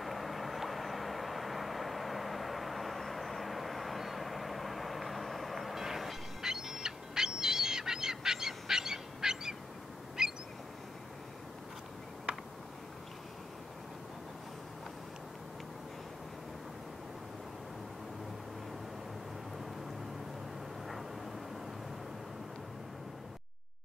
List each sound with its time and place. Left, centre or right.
0.0 s vehicle: centre
5.9 s bird: centre
10.2 s a sound: centre